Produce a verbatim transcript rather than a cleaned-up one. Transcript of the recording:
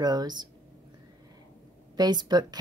Photos. Facebook.